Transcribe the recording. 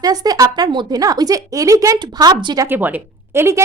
আস্তে আপনার মধ্যে না ওই যে এলিগ্যান্ট ভাব যেটাকে বলে, এলিগ্যান্ট।